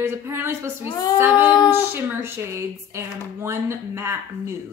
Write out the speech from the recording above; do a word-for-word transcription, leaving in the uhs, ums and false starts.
There's apparently supposed to be seven shimmer shades and one matte nude.